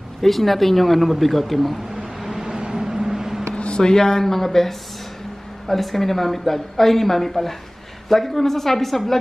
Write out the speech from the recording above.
Ayusin natin yung ano, mabigote mo. So yan mga bes. Alis kami ni Mami at Dad. Ay, ni Mami pala. Lagi ko nasasabi sa vlog.